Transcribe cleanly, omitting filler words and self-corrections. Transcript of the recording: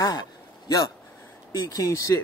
Yeah. Eat King shit.